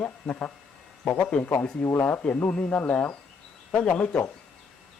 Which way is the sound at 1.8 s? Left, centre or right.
Left.